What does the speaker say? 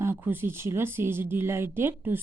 খুশি ছিল। She is delighted to.